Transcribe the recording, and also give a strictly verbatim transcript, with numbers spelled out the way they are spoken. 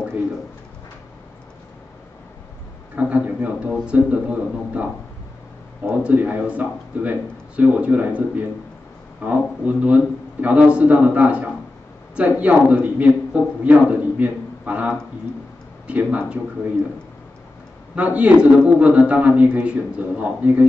OK 的。看看有没有都真的都有弄到。哦，这里还有少，对不对？所以我就来这边，好，滚轮调到适当的大小，在要的里面或不要的里面把它移填满就可以了。那叶子的部分呢，当然你也可以选择哈，你也可以。